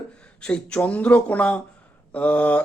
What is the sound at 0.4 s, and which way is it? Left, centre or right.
Speech, centre.